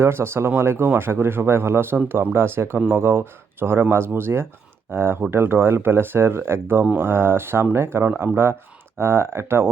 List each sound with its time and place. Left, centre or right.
0.0 s speech: right